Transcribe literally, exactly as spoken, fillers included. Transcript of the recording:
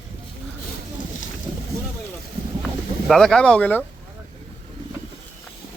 दादा, काय भाव गेलं?